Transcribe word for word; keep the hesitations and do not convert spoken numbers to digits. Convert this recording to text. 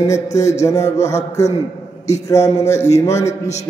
Cennette Cenab-ı Hakk'ın ikramına iman etmiş.